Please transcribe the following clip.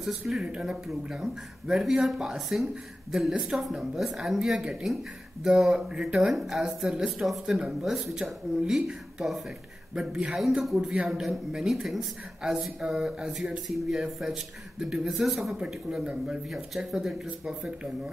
Successfully written a program where we are passing the list of numbers and we are getting the return as the list of the numbers which are only perfect. But behind the code we have done many things. As you have seen, we have fetched the divisors of a particular number, we have checked whether it is perfect or not.